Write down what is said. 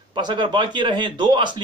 बस अगर बाकी रहे दो असली।